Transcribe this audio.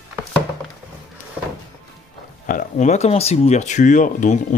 Voilà, on va commencer l'ouverture. Donc on